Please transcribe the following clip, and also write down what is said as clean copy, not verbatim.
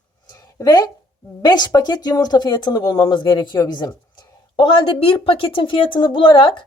Ve 5 paket yumurta fiyatını bulmamız gerekiyor bizim. O halde bir paketin fiyatını bularak